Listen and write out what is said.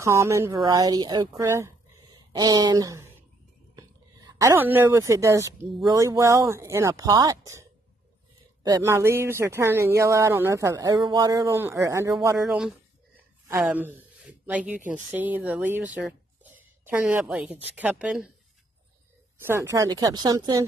Common variety okra. And I don't know if it does really well in a pot, but my leaves are turning yellow. I don't know if I've overwatered them or underwatered them. Like you can see, the leaves are turning up like it's cupping. So I'm trying to cup something.